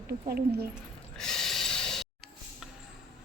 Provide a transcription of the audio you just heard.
Photo काढून घे.